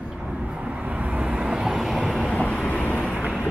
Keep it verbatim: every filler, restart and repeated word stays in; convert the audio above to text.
(no speech)